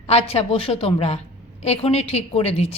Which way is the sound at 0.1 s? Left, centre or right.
Left.